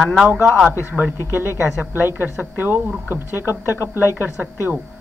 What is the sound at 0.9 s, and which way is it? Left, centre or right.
Speech, centre.